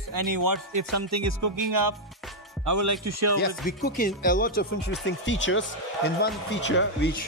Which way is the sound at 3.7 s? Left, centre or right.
Left.